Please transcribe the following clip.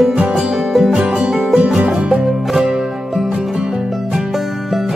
(no speech)